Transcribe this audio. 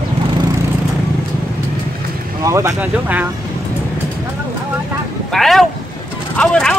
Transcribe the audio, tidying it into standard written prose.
Ngồi với bạch lên trước nè. Bẻo. Ông thẳng.